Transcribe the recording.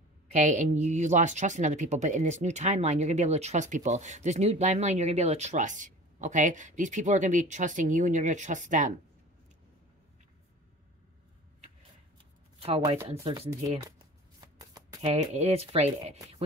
Okay, and you lost trust in other people, but in this new timeline, you're going to be able to trust people. This new timeline, you're going to be able to trust, okay? These people are going to be trusting you, and you're going to trust them. Tall whites, uncertainty. Okay, it is afraid.